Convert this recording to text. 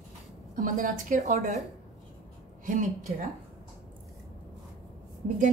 আমাদের আজকের অর্ডার হেমিপটেরা। বিজ্ঞান।